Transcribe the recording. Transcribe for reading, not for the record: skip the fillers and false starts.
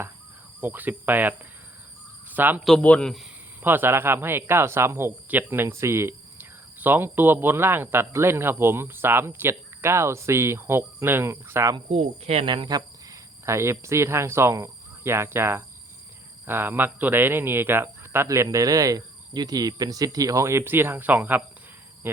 68 3 ตัวบนพ่อสารคามให้ 936 714 2 ตัวบนล่างตัดเล่นครับผม 37 94 61 3 คู่แค่นั้นครับ ถ้า FC ทางช่องอยากจะมักตัวใดในนี้ก็ตัดเล่นได้เลย อยู่ที่เป็นสิทธิของ FC ทางช่องครับ